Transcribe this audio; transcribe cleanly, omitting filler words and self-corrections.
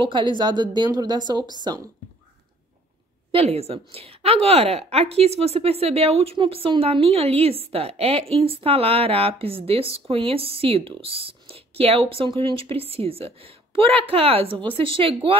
Localizada dentro dessa opção. Beleza. Agora, aqui, se você perceber, a última opção da minha lista é instalar apps desconhecidos, que é a opção que a gente precisa. Por acaso, você chegou